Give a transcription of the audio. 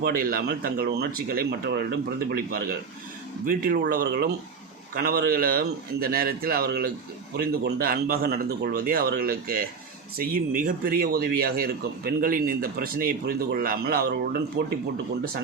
இல்லாமல் தங்கள் உணர்ச்சிகளை மற்றவர்களிடம் பிரதிபலிப்பார்கள். வீட்டில் உள்ளவர்களும் கணவர்களும் இந்த நேரத்தில் அவர்களுக்கு புரிந்து கொண்டு அன்பாக நடந்து கொள்வதே அவர்களுக்கு செய்யும் மிகப்பெரிய உதவியாக இருக்கும். பெண்களின் இந்த பிரச்சனையை புரிந்து கொள்ளாமல் அவர்களுடன் போட்டி போட்டுக்கொண்டு.